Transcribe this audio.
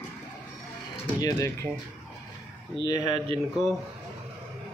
ये देखें, ये है जिनको।